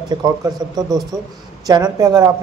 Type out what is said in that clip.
Checkout कर सकते हो। दोस्तों चैनल पे अगर आप